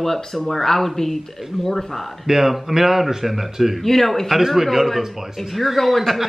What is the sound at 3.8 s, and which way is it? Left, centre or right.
Speech, centre.